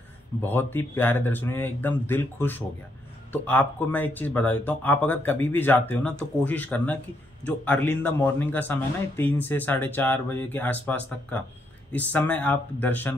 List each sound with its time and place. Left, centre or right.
0.4 s speech: centre